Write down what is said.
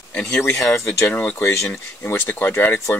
And here we have the general equation in which the quadratic formula